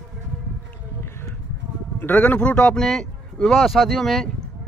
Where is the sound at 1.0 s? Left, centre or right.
Left.